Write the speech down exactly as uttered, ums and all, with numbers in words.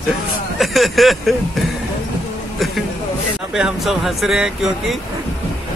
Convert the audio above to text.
यहाँ पे हम सब हंस रहे हैं क्योंकि।